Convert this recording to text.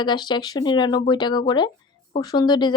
আসছে 199 টাকা করে। খুব সুন্দর ডিজাইন।